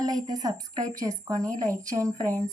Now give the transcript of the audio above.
అయితే సబ్స్క్రైబ్ చేసుకొని లైక్ చేయండి ఫ్రెండ్స్.